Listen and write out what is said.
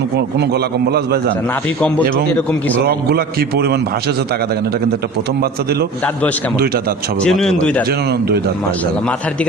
কোনো গলা কম্বল আছে ভাইজান? নাভি কম্বল এবং এরকম কিছু রগগুলা কি পরিমাণ ভাসেছে টাকা দেখেন। এটা কিন্তু একটা প্রথম বাচ্চা দিল। দাঁত বয়স কেমন? দুইটা দাঁত সবে। জেনুইন দুই দাঁত। জেনুইন দুই দাঁত। মাশাআল্লাহ। মাথার দিকে।